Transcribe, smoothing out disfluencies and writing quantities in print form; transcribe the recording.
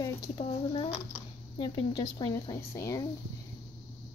I keep all of them at. And I've been just playing with my sand.